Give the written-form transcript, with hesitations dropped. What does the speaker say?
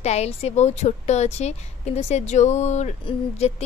Style. ସେ ବହୁତ ଛୋଟ ଅଛି, କିନ୍ତୁ ସେ ଯେଉଁ ଯେତିକି।